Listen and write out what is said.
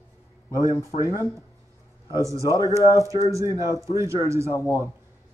William Freeman has his autograph jersey. Now 3 jerseys on one.